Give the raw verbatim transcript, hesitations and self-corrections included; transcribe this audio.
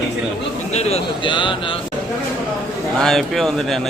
பின்னாடி வா சத்யா. நான் நான் எப்பயோ வந்துட்டேன். எனக்கு.